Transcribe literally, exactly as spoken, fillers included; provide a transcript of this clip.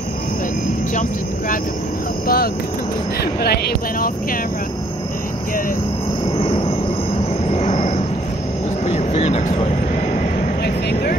But he jumped and grabbed a, a bug, but I, it went off camera. I didn't get it. Just put your finger next to it. My finger?